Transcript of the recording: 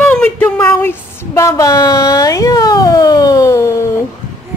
Vamos tomar um banho.